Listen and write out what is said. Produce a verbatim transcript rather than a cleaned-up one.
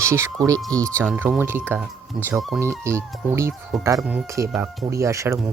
বিশেষ করে এই চন্দ্রমল্লিকা যখনই এই কুঁড়ি ফোটার মুখে বা কুঁড়ি আসার মুখে।